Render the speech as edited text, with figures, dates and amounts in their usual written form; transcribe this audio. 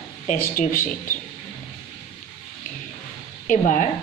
Test tube sheet. এবার।